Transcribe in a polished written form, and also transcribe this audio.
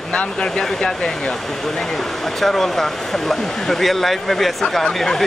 नाम कर दिया तो क्या कहेंगे आप, कुछ बोलेंगे? अच्छा रोल था, रियल लाइफ में भी ऐसी कहानी है मेरी।